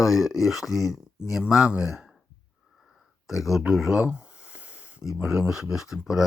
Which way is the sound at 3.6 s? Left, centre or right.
Centre.